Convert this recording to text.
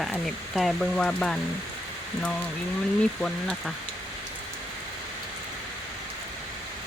อันนี้แต่เบิ่งว่าบ้าน น้องอิงมันมีฝนนะคะ